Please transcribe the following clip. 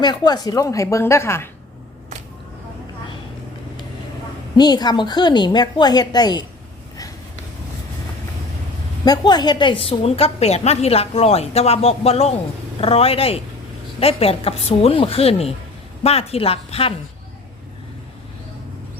แม่ครัวสิลงให้เบิ่งเด้อค่ะ นี่ค่ะเมื่อคืนนี่แม่ครัวเฮ็ดได้ แม่ครัวเฮ็ดได้0กับ8มาที่หลักร้อย แต่ว่าบ่ลงร้อยได้8กับ0เมื่อคืนนี่มาที่หลักพัน